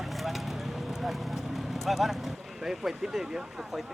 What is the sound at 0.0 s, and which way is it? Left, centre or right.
Clip-clop, centre.